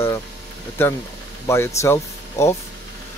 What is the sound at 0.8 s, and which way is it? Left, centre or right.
Speech, centre.